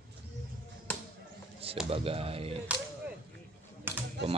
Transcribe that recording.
Sebagai.